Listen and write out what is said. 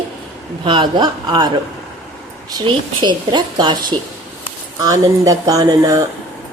ಭಾಗ 6. ಶ್ರೀ ಕ್ಷೇತ್ರ ಕಾಶಿ, ಆನಂದ ಕಾನನ.